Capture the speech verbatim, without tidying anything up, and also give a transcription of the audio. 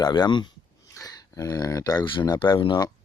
Pozdrawiam. E, także na pewno.